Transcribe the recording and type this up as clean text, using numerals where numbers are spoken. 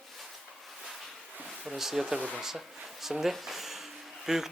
Burası yatak odası. Şimdi büyük.